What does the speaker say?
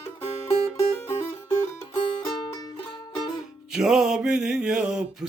Caminin yapısı.